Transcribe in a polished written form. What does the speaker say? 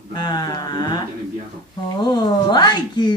Ah. Oh, ay, qué.